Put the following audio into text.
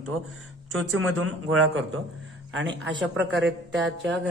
तो चोचीमधून गोळा करतो आणि अशा प्रकारे त्याच्या.